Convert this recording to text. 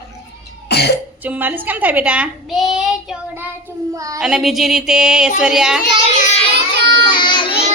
44 કેમ થાય બેટા? બે ચોકડા 44. અને બીજી રીતે, ઐશ્વર્યા?